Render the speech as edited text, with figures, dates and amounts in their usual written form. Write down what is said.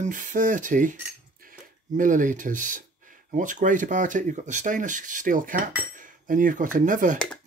30 milliliters. And what's great about it, you've got the stainless steel cap, and you've got another